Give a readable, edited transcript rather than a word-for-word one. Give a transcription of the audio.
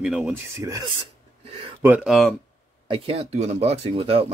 Me know once you see this. But I can't do an unboxing without